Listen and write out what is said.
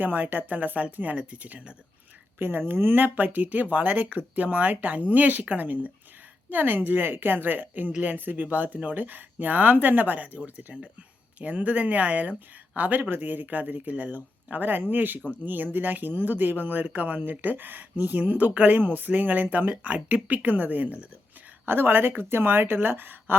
കൃത്യമായിട്ട് എത്തേണ്ട സ്ഥലത്ത് ഞാൻ എത്തിച്ചിട്ടുണ്ടത്. പിന്നെ നിന്നെ പറ്റിയിട്ട് വളരെ കൃത്യമായിട്ട് അന്വേഷിക്കണമെന്ന് ഞാൻ കേന്ദ്ര ഇന്റലിജൻസ് വിഭാഗത്തിനോട് ഞാൻ തന്നെ പരാതി കൊടുത്തിട്ടുണ്ട്. എന്ത് തന്നെ ആയാലും അവർ പ്രതികരിക്കാതിരിക്കില്ലല്ലോ, അവരന്വേഷിക്കും. നീ എന്തിനാ ഹിന്ദു ദൈവങ്ങളെടുക്കാൻ വന്നിട്ട് നീ ഹിന്ദുക്കളെയും മുസ്ലിങ്ങളെയും തമ്മിൽ അടുപ്പിക്കുന്നത് എന്നുള്ളത്. അത് വളരെ കൃത്യമായിട്ടുള്ള ആ